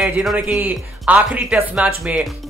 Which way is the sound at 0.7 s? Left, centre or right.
Right.